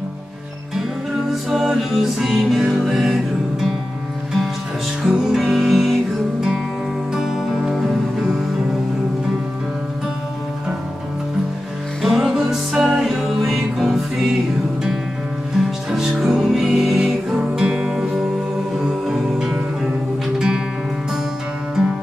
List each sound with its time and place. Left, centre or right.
1.5 s music: centre
2.6 s music: centre
5.0 s music: centre
7.2 s music: centre
12.0 s music: centre
12.7 s music: right
13.0 s music: centre
15.9 s music: centre
17.0 s music: right
17.6 s music: centre
20.3 s music: centre